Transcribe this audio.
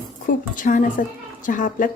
खूप छान असा चहा आपला.